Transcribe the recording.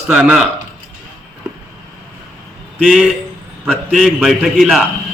असताना ते प्रत्येक बैठकीला.